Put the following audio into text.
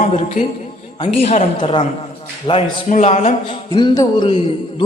துஆவிற்கு அங்கீகாரம் தர்றாங்க. அல்லாஹ் இஸ்முல் ஆலம் இந்த ஒரு.